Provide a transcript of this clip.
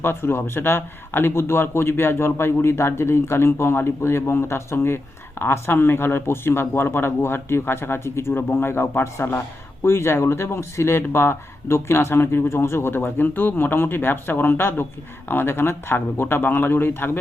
শুরু হবে। সেটা আলিপুরদুয়ার, কোচবিহার, জলপাইগুড়ি, দার্জিলিং, কালিম্পং, আলিপুর এবং তার সঙ্গে আসাম, মেঘালয়ের পশ্চিমভাগ, গোয়ালপাড়া, গুয়াহাটি কাছাকাছি কিছুটা বঙ্গাইগাঁও, পাঠশালা ওই জায়গাগুলোতে এবং সিলেট বা দক্ষিণ আসামের কিছু কিছু অংশ হতে পারে। কিন্তু মোটামুটি ব্যবসা গরমটা দক্ষিণ আমাদের এখানে থাকবে, গোটা বাংলা জুড়েই থাকবে।